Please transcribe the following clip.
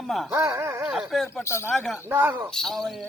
ஆமா. அப்பேற்பட்ட நாகம். நாகம். அவன்.